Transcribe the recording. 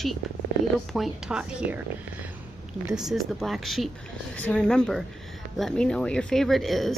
Sheep, needlepoint taught here. This is the black sheep. So remember, let me know what your favorite is.